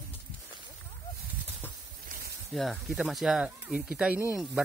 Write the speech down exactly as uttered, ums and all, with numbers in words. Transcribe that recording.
Ya, kita masih kita ini.